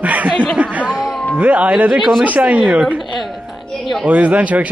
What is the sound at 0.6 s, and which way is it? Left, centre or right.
Speech, right.